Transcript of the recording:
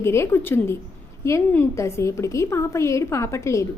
దగ్గరే కూర్చుంది. ఎంతసేపటికి పాప ఏడుపు ఆపట్లేదు.